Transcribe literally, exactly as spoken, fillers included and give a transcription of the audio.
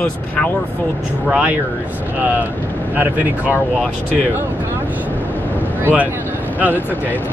Most powerful dryers uh, out of any car wash too. Oh gosh. What? Oh, that's okay. It's